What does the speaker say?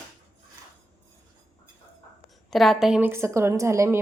तर आता हे मिक्स करून झालं. मी.